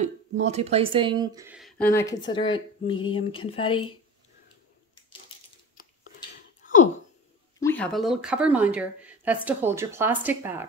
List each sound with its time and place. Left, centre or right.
0.0 s speech: right; by 3.8 s centre
6.6 s a sound: left
7.5 s speech: centre